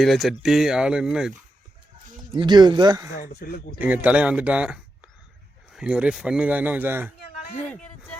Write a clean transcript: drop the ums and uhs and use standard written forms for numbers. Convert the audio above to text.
கையில் சட்டி ஆளு என்ன இங்கே இருந்தா எங்கள் தலையன் வந்துட்டான். இனி ஒரே ஃபன்னு தான். என்ன மச்சான்?